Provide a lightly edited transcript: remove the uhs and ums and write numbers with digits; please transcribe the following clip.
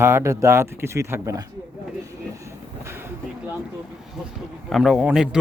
হাড় দাঁত কিছুই থাকবে না। আমরা অনেক দূর।